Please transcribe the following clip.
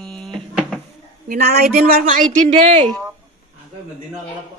Minal aidin wal faidin deh. Aku bendina lep.